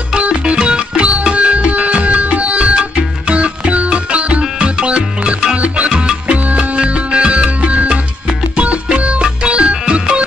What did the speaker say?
(no speech)